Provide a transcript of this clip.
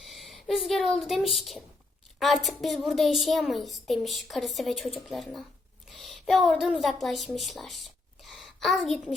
Rüzgaroğlu demiş ki, artık biz burada yaşayamayız demiş karısı ve çocuklarına. Ve oradan uzaklaşmışlar. Az gitmiş.